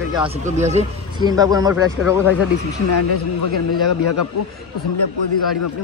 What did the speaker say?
करके आ सकते हो भैया से। स्क्रीन पर आपको नंबर फ्लैश कर रहा होगा, साथ ही साथ डिस्क्रिप्शन में एड्रेस वगैरह मिल जाएगा भैया का आपको। तो सिंपली आप कोई भी गाड़ी में अपनी।